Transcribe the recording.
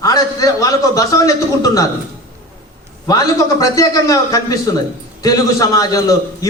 ఆడ వాళ్ళకు బసవని ఎత్తుకుంటున్నారు, వాళ్ళకు ఒక ప్రత్యేకంగా కనిపిస్తున్నది తెలుగు సమాజంలో.